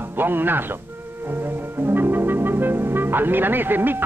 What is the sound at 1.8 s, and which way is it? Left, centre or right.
Speech, right.